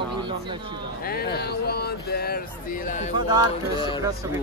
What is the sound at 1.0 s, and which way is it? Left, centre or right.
Speech, left.